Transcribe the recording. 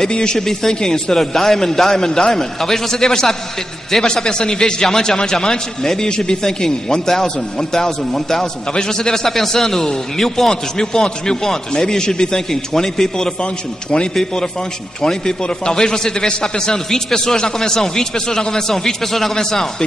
Maybe you should be thinking instead of diamond, diamond, diamond. Talvez você deva estar pensando em vez de diamante, diamante, diamante. Maybe you should be thinking 1,000, 1,000, 1,000. Talvez você deva estar pensando 1.000 pontos, 1.000 pontos, 1.000 pontos. Maybe you should be thinking 20 people at a function, 20 people at a function, 20 people at a function. Talvez você devesse estar pensando 20 pessoas na convenção, 20 pessoas na convenção, 20 pessoas na convenção.